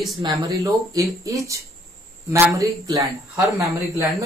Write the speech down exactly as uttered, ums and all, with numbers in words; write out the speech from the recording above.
Mammary lobe in each mammary gland, her mammary gland में।